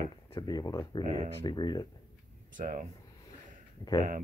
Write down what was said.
To be able to really actually read it. So, okay.